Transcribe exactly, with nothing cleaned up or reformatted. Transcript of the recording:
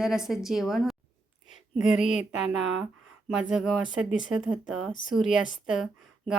असं जेवण. घरी येताना माझं गाव असं दिसत होतं, सूर्यास्त.